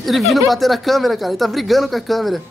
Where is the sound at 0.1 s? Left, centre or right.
Centre.